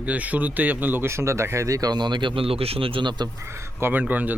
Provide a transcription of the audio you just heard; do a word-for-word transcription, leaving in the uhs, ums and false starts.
শুরুতেই আপনার লোকেশনটা দেখাই দিই, কারণ অনেকে আপনার লোকেশনের জন্য আপনার কমেন্ট করেন যে।